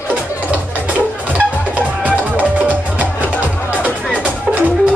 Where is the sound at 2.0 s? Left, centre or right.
Right.